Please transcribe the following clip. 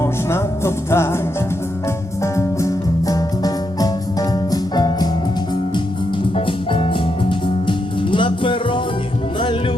Можна топтать. На пероні, на.